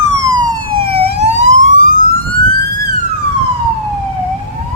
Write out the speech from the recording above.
(no speech)